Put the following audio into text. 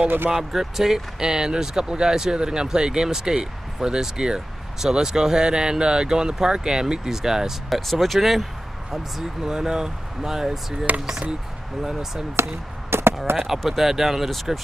Roll of Mob grip tape, and there's a couple of guys here that are gonna play a game of skate for this gear. So let's go ahead and go in the park and meet these guys. So what's your name? I'm Zeke Mileno. My Instagram is Zeke Mileno 17. All right, I'll put that down in the description.